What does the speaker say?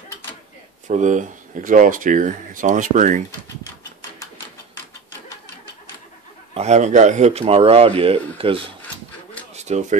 For the exhaust here. It's on a spring. I haven't got hooked to my rod yet because still figuring.